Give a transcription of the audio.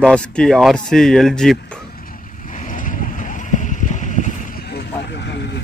Husky RC L jeep.